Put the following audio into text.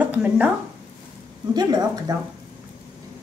منا ندير العقدة.